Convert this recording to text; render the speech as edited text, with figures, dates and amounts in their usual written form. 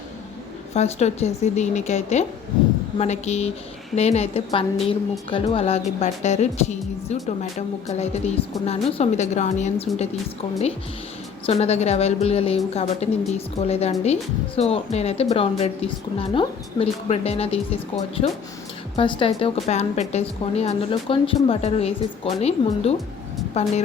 First వచ్చేసి దీనికైతే మనకి నేనైతే పన్నీర్ ముక్కలు, అలాగే butter, cheese, tomato ముక్కలు అయితే తీసుకున్నాను. సో మీ దగ్గర ఆనియన్స్ ఉంటే తీసుకోండి. సో నా దగ్గర అవైలబుల్గా లేవు కాబట్టి నేను తీసుకోలేదండి. సో నేనైతే బ్రౌన్ బ్రెడ్ తీసుకున్నాను, మిల్క్ బ్రెడ్ అయినా తీసేసుకోవచ్చు. ఫస్ట్ అయితే ఒక ప్యాన్ పెట్టేసుకొని అందులో కొంచెం బటర్ వేసేసుకొని ముందు పన్నీర్.